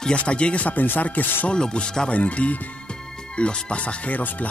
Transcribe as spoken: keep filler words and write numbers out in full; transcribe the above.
Y hasta llegues a pensar que solo buscaba en ti los pasajeros placeres.